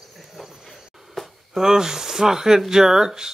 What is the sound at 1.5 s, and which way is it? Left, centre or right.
Speech, centre.